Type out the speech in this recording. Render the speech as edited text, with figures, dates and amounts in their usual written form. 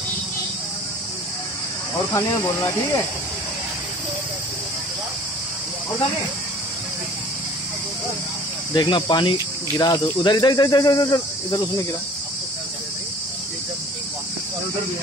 और खाने में बोलना, ठीक है? और खाने देखना पानी गिरा दो उधर, इधर इधर इधर इधर इधर इधर उसमें गिरा।